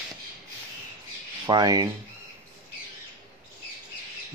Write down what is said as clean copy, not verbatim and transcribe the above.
Find.